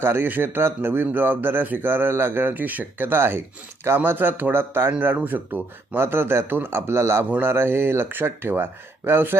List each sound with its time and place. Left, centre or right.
0.0 s a man's voice: right